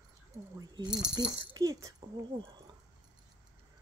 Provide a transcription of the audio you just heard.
Oh yeah, biscuit. Oh.